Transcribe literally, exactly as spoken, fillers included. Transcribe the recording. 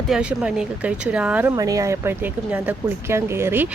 അത്യാവശ്യം പണിയൊക്കെ കഴിച്ച് ഒരു ആറ് മണിയായപ്പോഴത്തേക്കും ഞാൻ ദാ കുളിക്കാൻ കയറി.